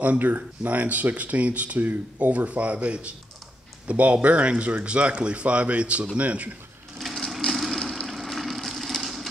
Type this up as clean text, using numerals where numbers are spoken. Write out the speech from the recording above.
Under 9/16 to over 5/8. The ball bearings are exactly 5/8 of an inch.